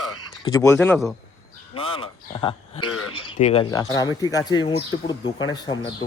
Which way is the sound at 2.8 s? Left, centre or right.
Left.